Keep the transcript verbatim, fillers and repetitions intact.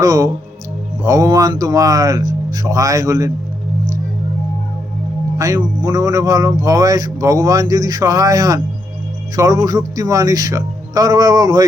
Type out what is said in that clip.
ভগবান তোমার সহায় হলেন। আমি মনে মনে ভাবলাম, ভগায় ভগবান যদি সহায় হন, সর্বশক্তিমান ঈশ্বর, তাহলে আবার ভয়।